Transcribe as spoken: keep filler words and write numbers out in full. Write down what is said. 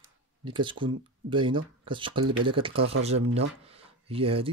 اللي كتكون باينة، كتقلب عليها كتلقاها خارجه منها، هي هذه.